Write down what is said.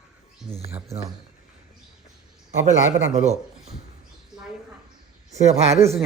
นี่ครับพี่น้อง เอาไปหลายประดันบ่ลูก หลายอยู่ค่ะ เสื้อผ้าหรือ